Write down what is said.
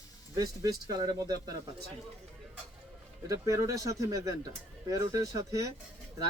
Best best কালারের মধ্যে আপনারা পাচ্ছেন। এটা প্যারোটের সাথে মেজেন্টা, প্যারোটের সাথে।